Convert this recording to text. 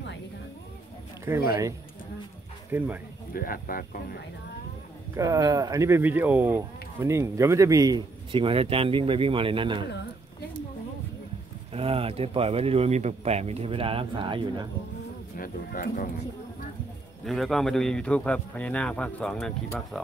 ไหวนี่คะ ขึ้นไหม ขึ้นไหม หรืออัตรากล้อง ไหวเหรอ ก็อันนี้เป็นวิดีโอมันนิ่ง เดี๋ยวมันจะมีสิ่งมหัศจรรย์วิ่งไปวิ่งมาเลยนะนะ จะปล่อยไว้ได้ดูมีแปลกๆมีเทวดารักษาอยู่นะ นะดูตากล้อง เดี๋ยวก็มาดูใน YouTube ครับพญานาคภาค2นาคีภาค2